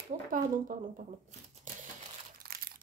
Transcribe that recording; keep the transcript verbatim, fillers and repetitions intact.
Oh, pardon, pardon, pardon.